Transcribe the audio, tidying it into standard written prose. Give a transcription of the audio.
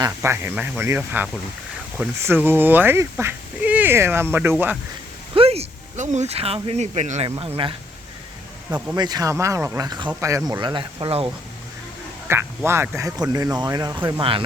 อ่ะไปเห็นไหมวันนี้เราพาคนสวยไปนี่มาดูว่า เฮ้ย แล้วมื้อเช้าที่นี่เป็นอะไรมั่งนะ เราก็ไม่เช้ามากหรอกนะเขาไปกันหมดแล้วแหละเพราะเรา กะว่าจะให้คนน้อยๆแล้วค่อยมานะ